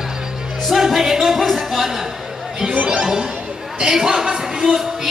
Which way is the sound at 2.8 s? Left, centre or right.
Right.